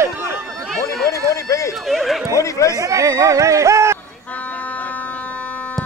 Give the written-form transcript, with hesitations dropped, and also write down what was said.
Мони, Мони, Мони, бегай! Мони, влез!